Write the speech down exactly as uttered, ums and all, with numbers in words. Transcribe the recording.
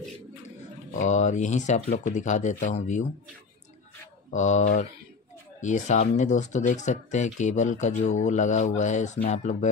और यहीं से आप लोग को दिखा देता हूँ व्यू। और ये सामने दोस्तों देख सकते हैं केबल का जो वो लगा हुआ है, उसमें आप लोग बैठ।